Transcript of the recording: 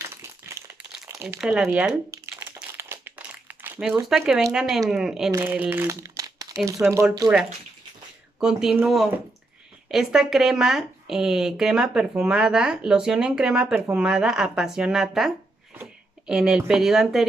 Este labial. Me gusta que vengan en su envoltura. Continúo. Esta crema, crema perfumada, loción en crema perfumada Appassionata. En el pedido anterior.